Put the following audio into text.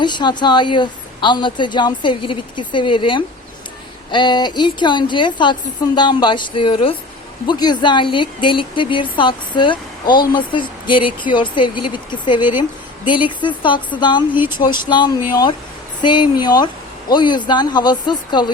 Hatayı anlatacağım sevgili bitki severim. İlk önce saksısından başlıyoruz. Bu güzellik delikli bir saksı olması gerekiyor sevgili bitki severim. Deliksiz saksıdan hiç hoşlanmıyor, sevmiyor. O yüzden havasız kalıyor.